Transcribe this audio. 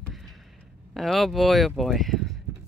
Oh boy, oh boy.